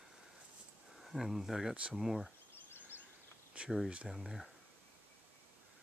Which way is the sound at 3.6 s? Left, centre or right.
Right.